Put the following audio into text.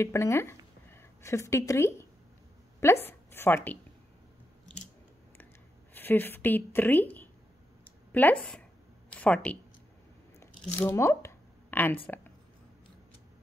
பண்ணுங்கள். 53 plus 40. 53 plus 40. Zoom out, answer.